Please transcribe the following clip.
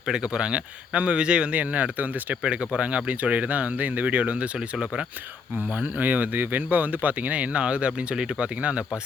எடுக்க போகிறாங்க, நம்ம விஜய் வந்து என்ன அடுத்து வந்து ஸ்டெப் எடுக்க போகிறாங்க அப்படின்னு சொல்லிட்டு தான் வந்து இந்த வீடியோவில் வந்து சொல்ல போகிறேன். இது வெண்பா வந்து பார்த்தீங்கன்னா என்ன ஆகுது அப்படின்னு சொல்லிட்டு பார்த்தீங்கன்னா, அந்த